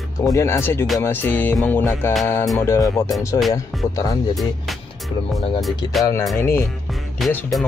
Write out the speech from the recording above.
Kemudian AC juga masih menggunakan model potenso ya, putaran, jadi belum menggunakan digital. Nah, ini dia sudah